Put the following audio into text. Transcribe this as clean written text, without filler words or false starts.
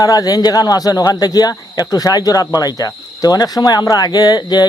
আপনারা যেইন যেখানো আছইন ওখান থাকিয়া একটু সাহায্যর হাত বাড়াইতা। তো অনেক সময় আমরা আগে যে